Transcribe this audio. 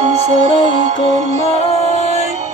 Giờ đây còn mãi.